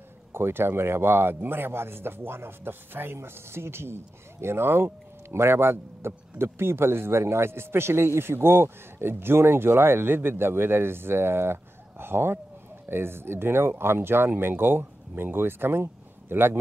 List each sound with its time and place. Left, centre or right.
0.3 s speech: right